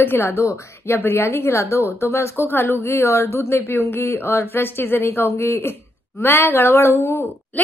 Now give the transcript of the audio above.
खिला दो या बिरयानी खिला दो तो मैं उसको खा लूंगी और दूध नहीं पीऊंगी और फ्रेश चीजें नहीं खाऊंगी। मैं गड़बड़ हूँ।